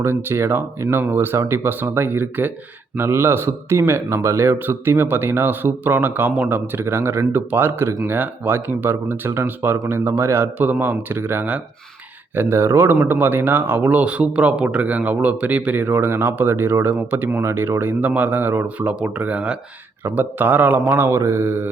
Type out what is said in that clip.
முடிஞ்சிச்சு இடம். இன்னும் ஒரு 70% தான் இருக்குது. நல்லா சுற்றியுமே நம்ம லேஅவுட் சுற்றியுமே பார்த்தீங்கன்னா சூப்பரான காம்பவுண்ட் அமைச்சிருக்கிறாங்க. 2 பார்க் இருக்குங்க. வாக்கிங் பார்க் ஒன்று, சில்ட்ரன்ஸ் பார்க் ஒன்று, இந்த மாதிரி அற்புதமாக அமைச்சிருக்கிறாங்க. இந்த ரோடு மட்டும் பார்த்தீங்கன்னா அவ்வளோ சூப்பராக போட்டிருக்காங்க. அவ்வளோ பெரிய பெரிய ரோடுங்க. 40 அடி ரோடு, 33 அடி ரோடு, இந்த மாதிரி தாங்க ரோடு ஃபுல்லாக போட்டிருக்காங்க. ரொம்ப தாராளமான ஒரு.